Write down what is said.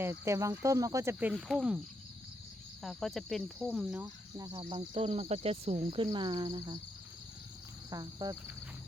แต่บางต้นมันก็จะเป็นพุ่ม ค่ะก็จะเป็นพุ่มเนาะนะคะ บางต้นมันก็จะสูงขึ้นมานะคะ ค่ะก็